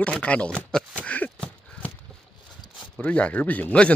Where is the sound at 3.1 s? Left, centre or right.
Left.